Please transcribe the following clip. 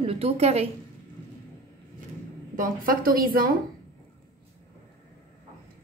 Le tout carré. Donc factorisons.